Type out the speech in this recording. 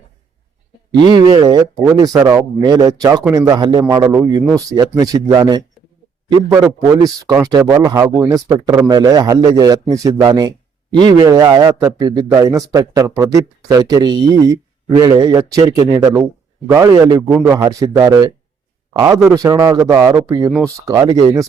ಈ ವೇಳೆ ಪೊಲೀಸರ ಮೇಲೆ ಚಾಕುನಿಂದ ಹಲ್ಲೆ ಮಾಡಲು ಯೂನುಸ್ ಯತ್ನಿಸಿದ್ದಾನೆ. ಇಬ್ಬರು ಪೊಲೀಸ್ ಕಾನ್ಸ್ಟೇಬಲ್ ಹಾಗೂ ಇನ್ಸ್ಪೆಕ್ಟರ್ ಮೇಲೆ ಹಲ್ಲೆಗೆ ಯತ್ನಿಸಿದ್ದಾನೆ. ಈ ವೇಳೆ ಆಯತಪ್ಪಿ ಬಿದ್ದ ಇನ್ಸ್ಪೆಕ್ಟರ್ ಪ್ರದೀಪ್ ಕೈಕೇರಿ ಈ ವೇಳೆ ಎಚ್ಚರಿಕೆ ನೀಡಲು ಗಾಳಿಯಲ್ಲಿ ಗುಂಡು ಹಾರಿಸಿದ್ದಾರೆ. ಆದರೂ ಶರಣಾಗದ ಆರೋಪಿ ಯೂನುಸ್ ಕಾಲಿಗೆ.